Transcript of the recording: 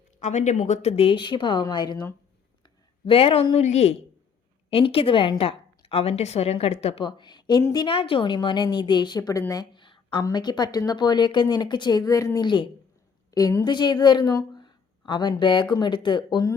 അവന്റെ മുഖത്ത് ദേഷ്യഭാവമായിരുന്നു. വേറൊന്നുമില്ലേ? എനിക്കിത് വേണ്ട. അവന്റെ സ്വരം കടുത്തപ്പോൾ, എന്തിനാ ജോണി മോനെ നീ ദേഷ്യപ്പെടുന്നേ? അമ്മയ്ക്ക് പറ്റുന്ന പോലെയൊക്കെ നിനക്ക് ചെയ്തു തരുന്നില്ലേ? എന്തു ചെയ്തു തരുന്നു? അവൻ ബാഗുമെടുത്ത് ഒന്ന്